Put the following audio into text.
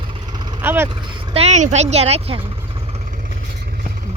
આપણે ત્રણ ભાગ્યા રાખ્યા છે.